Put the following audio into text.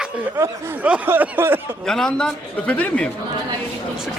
Yanağından öpebilir miyim?